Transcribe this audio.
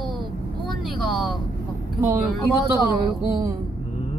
뽀 언니가 막 뭐 이것저것 열고.